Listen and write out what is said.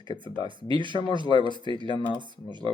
Це дасть більше можливостей для нас, можливо.